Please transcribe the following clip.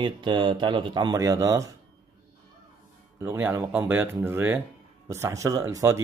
تعالى وتتعمر يا دار. الأغنية على مقام بيات من الري، بس رح نشرق الفاضي.